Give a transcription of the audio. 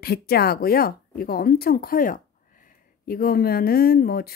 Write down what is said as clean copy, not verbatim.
대짜하고요. 이거 엄청 커요. 이거면은 뭐.